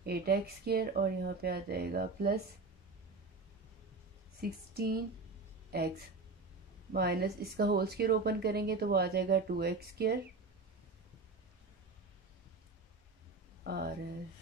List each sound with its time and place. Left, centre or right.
0.0 s speech: right
4.4 s speech: right
13.7 s speech: right